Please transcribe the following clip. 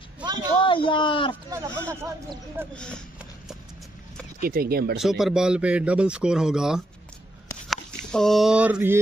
ओ यार। कितने गेम बढ़। सुपर बॉल पे डबल स्कोर होगा और ये।